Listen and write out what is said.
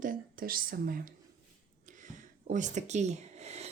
Те ж саме. Ось такий.